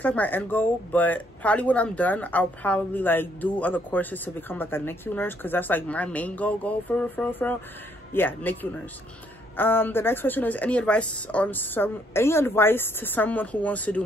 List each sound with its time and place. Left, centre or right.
0.0 s a woman's voice: centre
9.6 s a woman's voice: centre